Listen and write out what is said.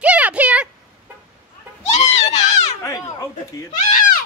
Get up here! Get up here! Hey, hold the kid. Hey!